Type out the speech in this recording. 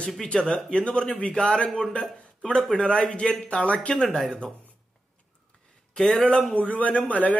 നശിപ്പിച്ചത് എന്ന് പറഞ്ഞ് വികാരം കൊണ്ട് നമ്മുടെ പിണറായി വിജയൻ തളയ്ക്കുന്നുണ്ടായിരുന്നു. കേരളം മുഴുവനും മല.